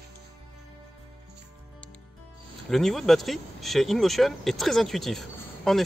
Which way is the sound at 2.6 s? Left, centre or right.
Centre.